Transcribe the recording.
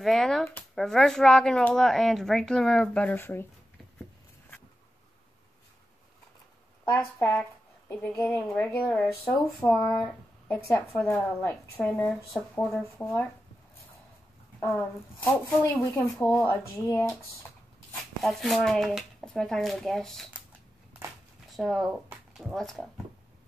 Vanna, Reverse Roggenrola, and regular Butterfree. Last pack, we've been getting regular rare so far, except for the like trainer supporter full art. Hopefully we can pull a GX. That's my kind of a guess. So let's go.